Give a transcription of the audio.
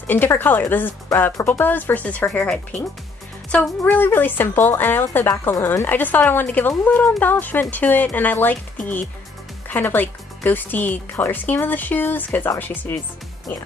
In different color. This is purple bows versus her hair had pink. So really, really simple, and I left the back alone. I just thought I wanted to give a little embellishment to it, and I liked the kind of like ghosty color scheme of the shoes, because obviously she's, you know,